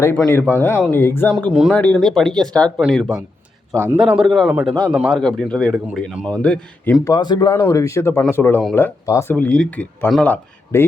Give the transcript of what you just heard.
Try பண்ணியிருப்பாங்க. அவங்க எக்ஸாமுக்கு முன்னாடி இருந்தே படிக்க ஸ்டார்ட் பண்ணியிருப்பாங்க. ஸோ அந்த நபர்களால் மட்டும்தான் அந்த மார்க் அப்படின்றத எடுக்க முடியும். நம்ம வந்து இம்பாசிபிளான ஒரு விஷயத்தை பண்ண சொல்லலை அவங்கள, பாசிபிள் இருக்குது, பண்ணலாம்.